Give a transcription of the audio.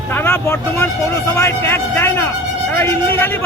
তারা বর্ধমান পৌরসভায় ট্যাক্স দেয় না, তারা ইলিগালি।